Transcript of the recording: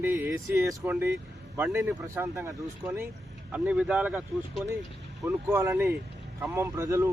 AC వేసుకోండి, బండిని ప్రశాంతంగా చూసుకొని అన్ని విధాలుగా చూసుకొని కొనుక్కోవాలని ఖమ్మం ప్రజలు.